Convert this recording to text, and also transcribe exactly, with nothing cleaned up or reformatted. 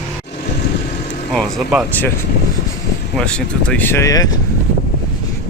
O, zobaczcie. Właśnie tutaj sieje.